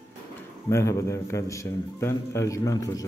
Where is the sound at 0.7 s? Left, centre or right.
Centre.